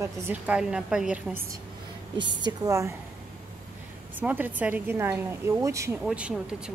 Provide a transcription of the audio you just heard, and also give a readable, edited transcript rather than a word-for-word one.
Это зеркальная поверхность из стекла. Смотрится оригинально. И очень-очень вот эти.